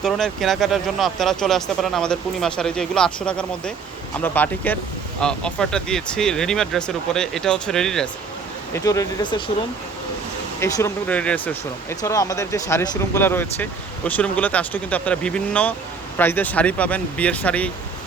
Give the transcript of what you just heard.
ধরনের কেনাকাটার জন্য আপনারা চলে আসতে পারেন আমাদের পূর্ণিমা শাড়ি, যেগুলো 800 টাকার মধ্যে আমরা বাটিকের অফারটা দিয়েছি রেডিমেড ড্রেসের উপরে। এটা হচ্ছে রেডি ড্রেস, এটাও রেডি ড্রেসের শোরুম, এই শোরুমটা রেডি ড্রেসের শোরুম। এছাড়াও আমাদের যে শাড়ির শোরুমগুলো রয়েছে ওই শোরুমগুলোতে আসলে কিন্তু আপনারা বিভিন্ন প্রাইসের শাড়ি পাবেন, বিয়ের শাড়ি,